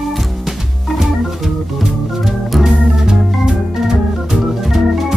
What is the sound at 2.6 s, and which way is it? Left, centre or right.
Organ, centre.